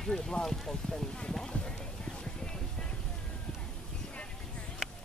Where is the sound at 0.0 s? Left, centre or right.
Centre.